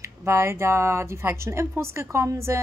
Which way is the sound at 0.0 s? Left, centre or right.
Right.